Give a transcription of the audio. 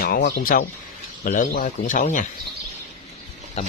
Nhỏ quá cũng xấu, mà lớn quá cũng xấu nha. Tầm.